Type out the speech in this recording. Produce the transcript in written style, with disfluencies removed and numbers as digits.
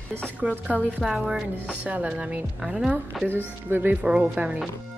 This is grilled cauliflower and this is salad. I mean, I don't know. This is literally for our whole family.